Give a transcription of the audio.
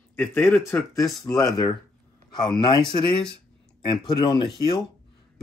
If they'd have took this leather, how nice it is, and put it on the heel,